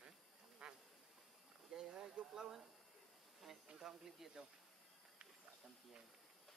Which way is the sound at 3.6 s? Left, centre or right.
Centre.